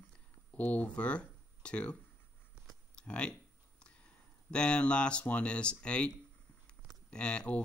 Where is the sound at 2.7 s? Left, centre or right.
Centre.